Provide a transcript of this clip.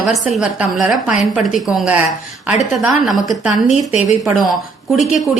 Ever silver டம்ளரை பயன்படுத்திக்கோங்க. அடுத்ததா நமக்கு தண்ணீர் தேவைப்படும். குடிக்கக்கூடிய